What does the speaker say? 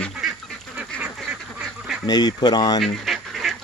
Maybe put on.